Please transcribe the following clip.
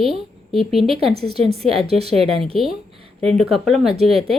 ఈ పిండి consistency adjust చేయడానికి 2 కప్పుల మజ్జిగ అయితే.